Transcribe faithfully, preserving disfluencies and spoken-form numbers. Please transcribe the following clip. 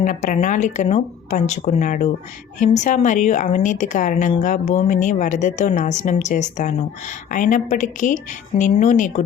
ప్రణాళికను పంచుకున్నాడు. హింస మరియు అవినీతి కారణంగా భూమిని వరదతో నాశనం చేస్తాను. అయినప్పటికీ నిన్ను, నీ.